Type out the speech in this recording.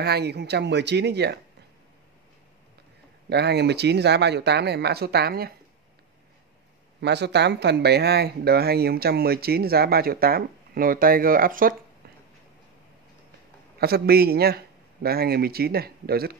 2019 đấy chị ạ. Đời 2019 giá 3,8 triệu này, mã số 8 nhé. Mã số 8 phần 72, đời 2019 giá 3,8 triệu, nồi Tiger áp suất. Áp suất bi chị nhá. Đời 2019 này, đời rất.